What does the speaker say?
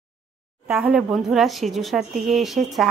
তাহলে বন্ধুরা সিজুসার দিকে এসে চা